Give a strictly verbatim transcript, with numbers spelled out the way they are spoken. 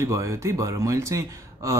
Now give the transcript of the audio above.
भयो। त्यही भएर मैले चाहिँ।